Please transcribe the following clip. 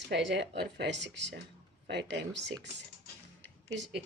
5 जाए और 5 6 जा, 5 times 6 is.